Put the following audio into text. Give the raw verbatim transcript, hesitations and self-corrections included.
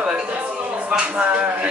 Maar.